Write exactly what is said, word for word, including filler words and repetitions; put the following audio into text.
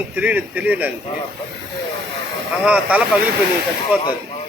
తెలియ తెలియడానికి ఆహా, తల పగిలిపోయింది, చచ్చిపోతుంది.